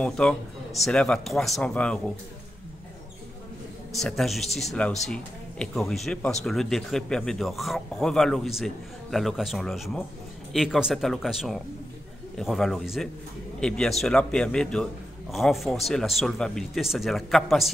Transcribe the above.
Montant s'élève à 320 euros. Cette injustice-là aussi est corrigée parce que le décret permet de revaloriser l'allocation logement et quand cette allocation est revalorisée, eh bien cela permet de renforcer la solvabilité, c'est-à-dire la capacité.